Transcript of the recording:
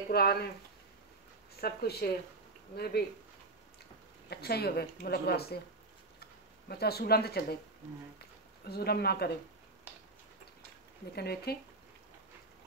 कुरान है, सब कुछ है। मैं भी अच्छा ही होवे मुल्क वास्ते, मतलब असूलां ते चले, जुल्म ना करे। लेकिन वेखी।